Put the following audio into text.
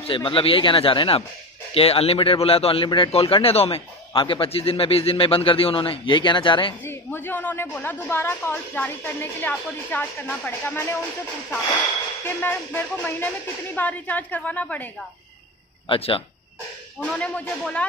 से मतलब यही कहना चाह रहे हैं ना आप कि अनलिमिटेड बोला है तो अनलिमिटेड कॉल करने दो हमें, आपके 25 दिन में 20 दिन में बंद कर दी उन्होंने, यही कहना चाह रहे हैं? जी, मुझे उन्होंने बोला दोबारा कॉल जारी करने के लिए आपको रिचार्ज करना पड़ेगा। मैंने उनसे पूछा कि मैं मेरे को महीने में कितनी बार रिचार्ज करवाना पड़ेगा। अच्छा। उन्होंने मुझे बोला।